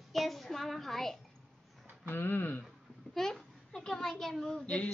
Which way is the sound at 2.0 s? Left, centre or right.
Left.